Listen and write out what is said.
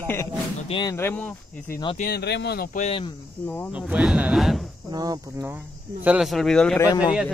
No tienen remo, y si no tienen remo no pueden nadar. No, pues no. Se les olvidó el remo.